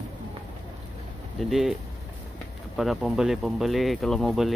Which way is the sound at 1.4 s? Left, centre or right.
Centre.